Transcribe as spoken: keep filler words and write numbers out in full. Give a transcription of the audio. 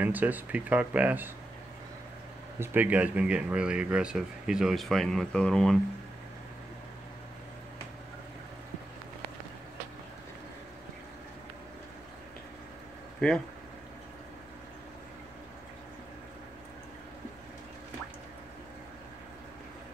Peacock bass. This big guy's been getting really aggressive. He's always fighting with the little one. Yeah.